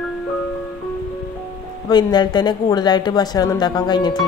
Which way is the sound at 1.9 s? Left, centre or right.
Centre.